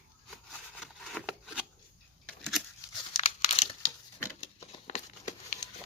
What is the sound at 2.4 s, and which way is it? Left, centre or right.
Tearing, centre.